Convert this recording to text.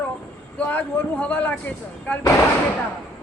તો આજ ઓનું 1.25 લાખે છે, કાલ 2 લાખે.